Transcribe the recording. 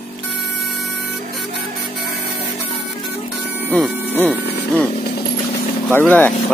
Baru lah.